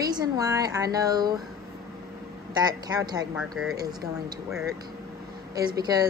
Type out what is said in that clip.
Reason why I know that Cowtag marker is going to work is because